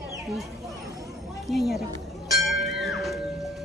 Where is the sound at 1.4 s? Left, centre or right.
Centre.